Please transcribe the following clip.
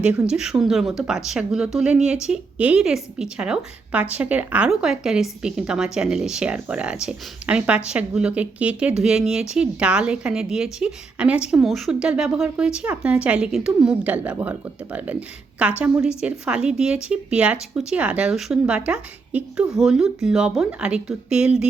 দেখুন যে সুন্দর মতো পাট শাকগুলো তুলে নিয়েছি। এই রেসিপি ছাড়াও পাট শাকের আরও কয়েকটা রেসিপি কিন্তু আমার চ্যানেলে শেয়ার করা আছে। আমি পাট শাকগুলোকে কেটে ধুয়ে নিয়েছি, ডাল এখানে দিয়েছি। আমি আজকে মসুর ডাল ব্যবহার করেছি, আপনারা চাইলে কিন্তু মুগ ডাল ব্যবহার করতে পারবেন। কাঁচামরিচের ফালি দিয়েছি, পেঁয়াজ কুচি, আদা রসুন বাটা, একটু হলুদ, লবণ আর একটু তেল দিয়ে।